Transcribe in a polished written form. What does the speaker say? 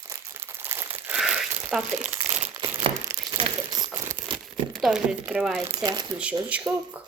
Штатив. Штативсько. Теж відкривається на щелчок.